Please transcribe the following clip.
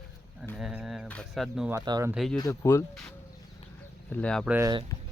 અને વરસાદનું વાતાવરણ થઈ ગયું છે ફૂલ, એટલે આપણે.